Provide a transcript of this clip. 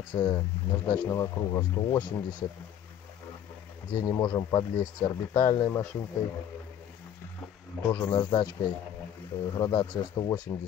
Наждачного круга 180. Где не можем подлезть орбитальной машинкой. Тоже наждачкой градация 180.